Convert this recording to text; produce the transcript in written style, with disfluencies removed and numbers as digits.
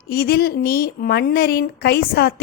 இதில் நீ மன்னரின் கைசாத்தை.